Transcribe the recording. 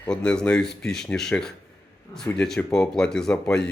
Одне з найуспішніших, судячи по оплаті за паї.